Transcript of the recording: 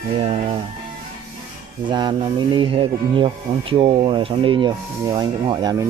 Thì dàn mini thì cũng nhiều, Onkyo là Sony nhiều, nhiều anh cũng hỏi dàn mini.